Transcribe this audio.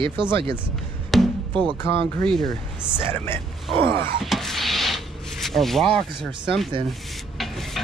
It feels like it's full of concrete or sediment. Ugh. Or rocks or something.